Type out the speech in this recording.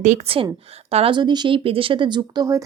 দেখছেন, তারা যদি সেই পেজের সাথে যুক্ত হয়ে।